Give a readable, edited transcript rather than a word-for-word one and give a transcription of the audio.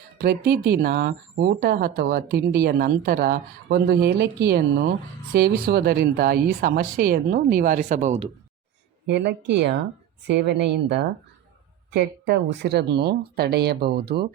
ಪ್ರತಿದಿನ ಊಟ ಅಥವಾ ತಿಂಡಿಯ ನಂತರ ಒಂದು ಏಲಕ್ಕಿಯನ್ನು ಸೇವಿಸುವುದರಿಂದ ಈ ಸಮಸ್ಯೆಯನ್ನು ನಿವಾರಿಸಬಹುದು. ಏಲಕ್ಕಿಯ ಸೇವನೆಯಿಂದ ಕೆಟ್ಟ ಉಸಿರನ್ನು ತಡೆಯಬಹುದು.